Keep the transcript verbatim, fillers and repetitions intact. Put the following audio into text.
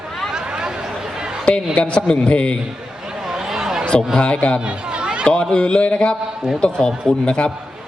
เต้นกันสักหนึ่งเพลง ส่งท้ายกัน ก่อนอื่นเลยนะครับผมต้องขอบคุณนะครับ